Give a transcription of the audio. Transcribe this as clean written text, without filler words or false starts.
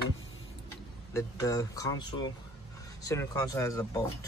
The console, center console has a bolt.